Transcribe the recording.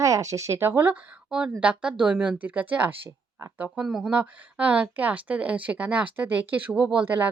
আসে সেটা হলো ডাক্তার দময়ন্তীর কাছে আসে। আর তখন মোহনা কে আসতে সেখানে আসতে দেখে শুভ বলতে।